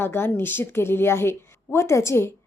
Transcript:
जागा निश्चित केलेली आहे व त्याचे.